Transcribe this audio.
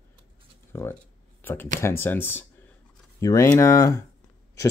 So what? Fucking 10 cents. Urena.